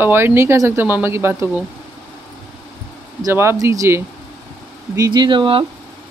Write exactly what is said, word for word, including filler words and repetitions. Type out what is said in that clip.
Avoid नहीं कर सकते मामा की बातों को। जवाब दीजिए, दीजिए जवाब।